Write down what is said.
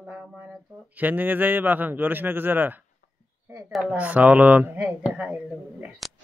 Allah'a emanet ol. Kendinize iyi bakın. Görüşmek üzere. Haydi Allah'a Sağ olun. Haydi hayırlı günler.